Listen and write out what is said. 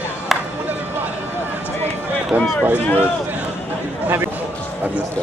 Them's fighting words. I missed that.